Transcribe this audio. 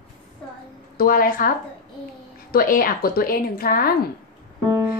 ตัวอะไรครับ ตัว A ตัว A อ่ะกดตัว A หนึ่งครั้ง